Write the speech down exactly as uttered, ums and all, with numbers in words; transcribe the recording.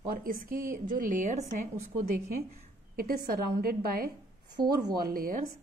और इसकी जो लेयर्स हैं उसको देखें, it is surrounded by four wall layers.